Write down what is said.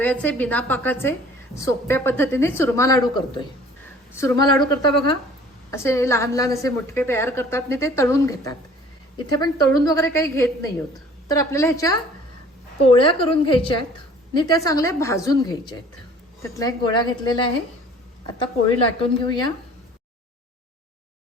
रव्याचे बिना पाकाचे सोप्या पद्धतीने चुरमा लाडू करतोय. चुरमा लाडू करता बघा, असे लहान लहान असे मुटके तयार करतात आणि ते तळून घेतात. इथे पण तळून वगैरे काही घेत नाही होत, तर आपल्याला ह्याच्या पोळ्या करून घ्यायच्या आहेत आणि त्या चांगल्या भाजून घ्यायच्या आहेत. त्यातला एक गोळा घेतलेला आहे. आता पोळी लाटून घेऊया.